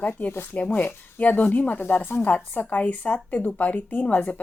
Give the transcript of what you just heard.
येत असल्यामुळे या दोन्ही मतदारसंघात सकाळी 7 ते दुपारी 3 वाजेपर्यंत.